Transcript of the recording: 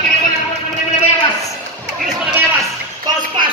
Bola, Bayabas. Kinis mo na Bayabas. Bounce pass.